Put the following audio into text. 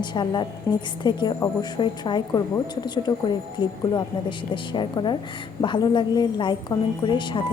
ইনশাআল্লাহ নেক্সট থেকে অবশ্যই ট্রাই করব ছোট ছোট করে ক্লিপগুলো আপনাদের সাথে শেয়ার করার। ভালো লাগলে লাইক কমেন্ট করে সাথে।